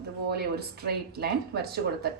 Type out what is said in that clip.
ഇതുപോലെ ഒരു straight line വരച്ചു കൊടുത്തിട്ട്.